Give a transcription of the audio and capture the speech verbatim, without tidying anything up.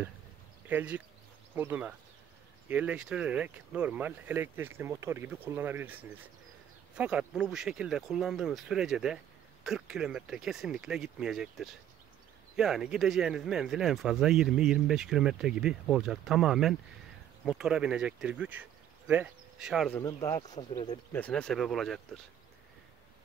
Elcik moduna yerleştirerek normal elektrikli motor gibi kullanabilirsiniz. Fakat bunu bu şekilde kullandığınız sürece de kırk kilometre kesinlikle gitmeyecektir. Yani gideceğiniz menzil en fazla yirmi yirmi beş kilometre gibi olacak. Tamamen motora binecektir güç ve şarjının daha kısa sürede bitmesine sebep olacaktır.